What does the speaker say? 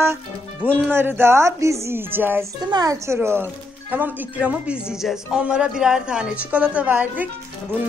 Bunları da biz yiyeceğiz, değil mi Ertuğrul? Tamam, ikramı biz yiyeceğiz. Onlara birer tane çikolata verdik.